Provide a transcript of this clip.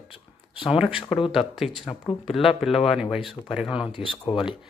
సంరక్షకుడు దత్తత ఇచ్చినప్పుడు పిల్ల పిల్లవాని వయసు పరిగణనలో తీసుకోవాలి.